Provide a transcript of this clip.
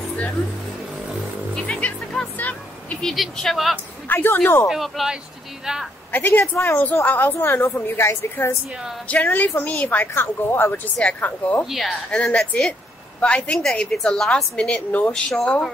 Do you think it's a custom? If you didn't show up, would you I don't know. Feel obliged to do that? I think that's why I also want to know from you guys, because generally for me, if I can't go, I would just say I can't go. And then that's it. But I think that if it's a last minute no-show,